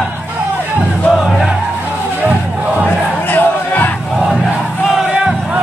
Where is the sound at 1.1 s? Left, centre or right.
Centre.